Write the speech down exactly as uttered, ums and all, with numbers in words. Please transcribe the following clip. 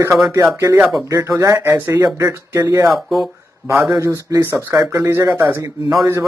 खबर थी आपके लिए, आप अपडेट हो जाएं। ऐसे ही अपडेट के लिए आपको बहादुर news please subscribe कर लीजिएगा ताकि नॉलेजेबल।